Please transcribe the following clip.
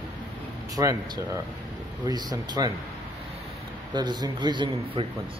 Trend, recent trend that is increasing in frequency.